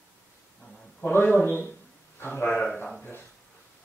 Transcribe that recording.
このように考えられたんです。